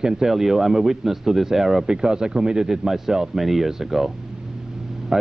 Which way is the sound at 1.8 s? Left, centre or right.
Centre.